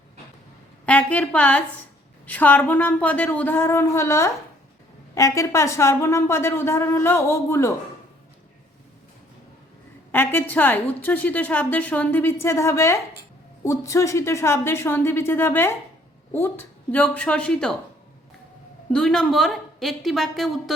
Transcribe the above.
1-এর 5 সর্বনাম পদের উদাহরণ হলো, 1-এর 5 সর্বনাম পদের উদাহরণ হলো ওগুলো। 1-এর 6 উচ্ছ্বসিত শব্দের সন্ধি বিচ্ছেদ হবে, উচ্ছ্বসিত শব্দের সন্ধি বিচ্ছেদ হবে উৎ যোগ শোষিত। 2 নম্বর, একটি বাক্যে উত্তর।